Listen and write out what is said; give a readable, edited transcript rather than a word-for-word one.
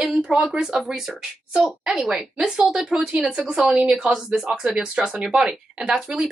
In progress of research. So anyway, misfolded protein and sickle cell anemia causes this oxidative stress on your body, and that's really